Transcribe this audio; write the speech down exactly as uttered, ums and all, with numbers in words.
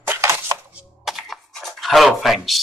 Hello friends.